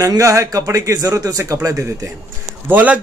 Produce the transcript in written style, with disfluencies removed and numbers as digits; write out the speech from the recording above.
नंगा है, कपड़े की जरूरत है, उसे कपड़े दे देते हैं। वो अलग।